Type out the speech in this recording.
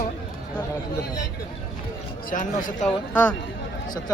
9657.